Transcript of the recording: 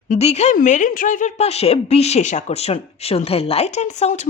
দীঘায় মেরিন ড্রাইভের পাশে বিশেষ আকর্ষণ, সন্ধ্যায় light and sound.